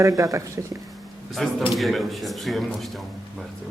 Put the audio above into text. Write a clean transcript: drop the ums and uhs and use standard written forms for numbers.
Regatach w Szczecinie. Wystąpimy z przyjemnością bardzo.